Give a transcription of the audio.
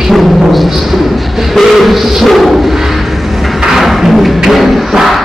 Eu não sou. Eu sou a vingança.